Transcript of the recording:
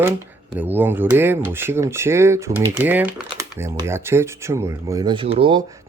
네, 우엉조림, 뭐 시금치, 조미김, 네, 뭐 야채 추출물, 뭐 이런 식으로.